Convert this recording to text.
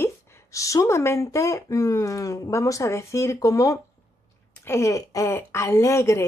Sumamente, vamos a decir, como alegre.